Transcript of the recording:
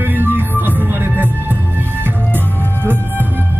りに誘われて。